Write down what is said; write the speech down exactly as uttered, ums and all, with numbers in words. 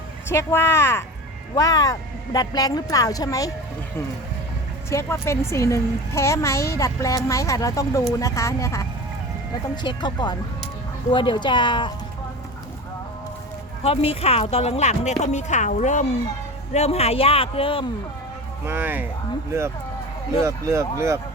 เช็คว่าว่าดัดแปลงหรือเปล่าใช่ไหม เช็คว่าเป็นสี่หนึ่งแท้ไหมดัดแปลงไหมค่ะ เราต้องดูนะคะเนี่ยค่ะ เราต้องเช็คเขาก่อนกลัวเดี๋ยวจะพอมีข่าวตอนหลังๆเนี่ยเขามีข่าวเริ่มเริ่มหายากเริ่ม ไม่เลือกเลือกเลือกเลือก